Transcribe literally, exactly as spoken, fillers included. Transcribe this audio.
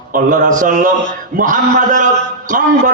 আল্লাহ রাসূল মুহাম্মাদের।